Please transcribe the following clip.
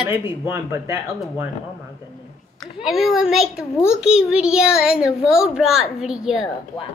Maybe one, but that other one, oh my goodness. And we will make the Wookiee video and the robot video. Wow.